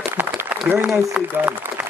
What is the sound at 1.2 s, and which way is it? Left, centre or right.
Speech, centre.